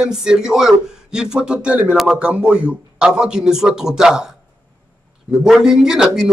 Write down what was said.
Sérieux oyo, il faut totelemela makambo oyo avant qu'il ne soit trop tard. Mais bolingi na bino.